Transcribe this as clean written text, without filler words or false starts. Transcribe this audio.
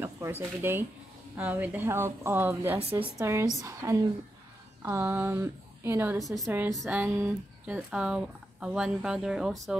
Of course, every day, with the help of the sisters and the sisters and one brother also.